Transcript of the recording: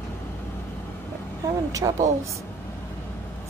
Having troubles.